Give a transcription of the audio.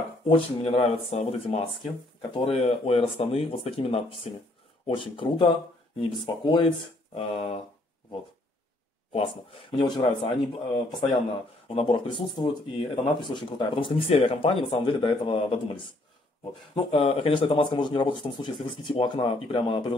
Очень мне нравятся вот эти маски, которые у Air Astana вот с такими надписями. Очень круто, не беспокоить. Вот. Классно. Мне очень нравится. Они постоянно в наборах присутствуют, и эта надпись очень крутая, потому что не все авиакомпании на самом деле до этого додумались. Вот. Ну, конечно, эта маска может не работать в том случае, если вы спите у окна и прямо повернулись.